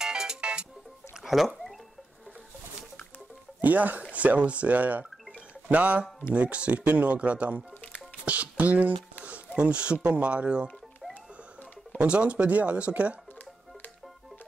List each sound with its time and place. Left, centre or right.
0.0 s music: centre
1.2 s a sound: centre
3.6 s speech: right
8.3 s a sound: right
10.0 s speech: right
12.0 s speech: right